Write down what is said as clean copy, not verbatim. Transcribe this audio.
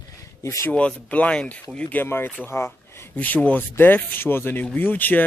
If she was blind, will you get married to her? If she was deaf, she was in a wheelchair.